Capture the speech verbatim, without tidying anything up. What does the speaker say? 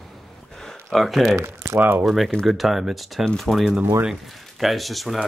Okay, wow, we're making good time. It's ten twenty in the morning. Guys just went out.